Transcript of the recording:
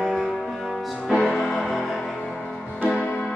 So kind.